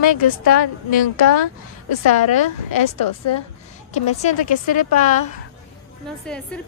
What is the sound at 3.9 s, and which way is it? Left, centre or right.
A woman's voice, left.